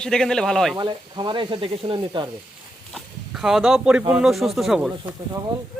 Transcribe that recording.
এসে দেখে নিলে ভালো হয়। খামারে এসে দেখে শুনে নিতে পারবে। খাওয়া দাওয়া পরিপূর্ণ, সুস্থ সবল। সুস্থ সবল।